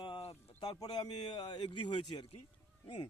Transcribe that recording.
তারপরে আমি এগ্রি হয়েছি আর কি।